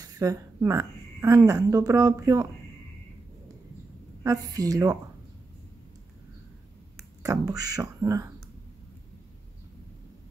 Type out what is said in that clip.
Ma andando proprio a filo cabochon.